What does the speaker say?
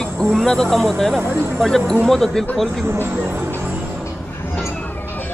घूमना तो कम होता है ना, और जब घूमो तो दिल खोल के घूमो।